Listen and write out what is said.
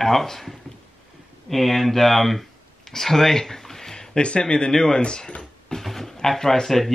Out. And so they sent me the new ones after I said